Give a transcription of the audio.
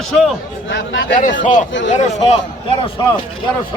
1300, 1300, 1300, 1300।